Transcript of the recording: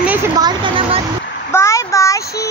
से बात करना मत। Bye bye.